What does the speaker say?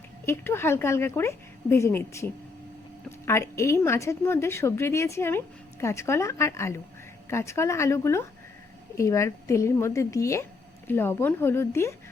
একটু হালকা হালকা করে ভেজে নিচ্ছি। আর এই মাছের মধ্যে সবজি দিয়েছি আমি কাঁচকলা আর আলু। কাঁচকলা আলুগুলো এবার তেলের মধ্যে দিয়ে লবণ হলুদ দিয়ে।